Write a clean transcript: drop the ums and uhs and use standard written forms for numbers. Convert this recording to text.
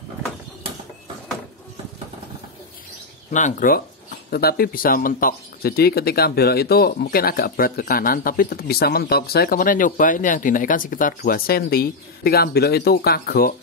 Nanggrok, tetapi bisa mentok. Jadi ketika belok itu mungkin agak berat ke kanan, tapi tetap bisa mentok. Saya kemarin nyoba ini yang dinaikkan sekitar 2 cm. Ketika belok itu kagok.